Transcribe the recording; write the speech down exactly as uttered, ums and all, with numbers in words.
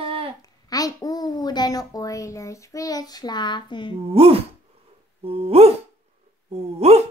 Ein Uhu, deine Eule. Ich will jetzt schlafen. Wuff, wuff, wuff.